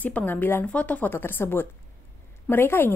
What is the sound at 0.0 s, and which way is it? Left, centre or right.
A woman's voice, left.